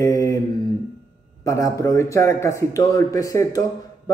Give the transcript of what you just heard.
Para aprovechar casi todo el peceto,